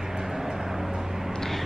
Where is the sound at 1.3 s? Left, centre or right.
Centre.